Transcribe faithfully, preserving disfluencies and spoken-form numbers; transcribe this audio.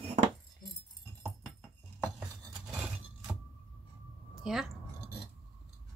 Ya.